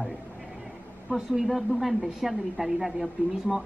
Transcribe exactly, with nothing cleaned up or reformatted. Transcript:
Posuidor dunha envexable vitalidade e optimismo.